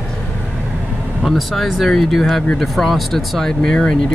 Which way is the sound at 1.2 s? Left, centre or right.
Centre.